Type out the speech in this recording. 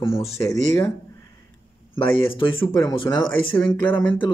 Como se diga. Vaya, estoy súper emocionado. Ahí se ven claramente los